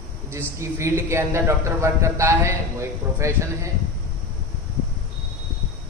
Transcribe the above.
जिसकी फील्ड के अंदर डॉक्टर वर्क करता है वो एक प्रोफेशन है।